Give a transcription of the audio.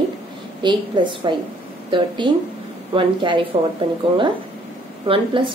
8 plus 5 13, 1 carry forward பண்ணிக்கோங்க. 1 plus